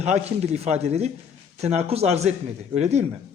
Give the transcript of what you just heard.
Hakimdir ifadeleri tenakuz arz etmedi. Öyle değil mi?